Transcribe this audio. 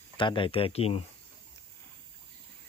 ตัดได้แต่กิ่ง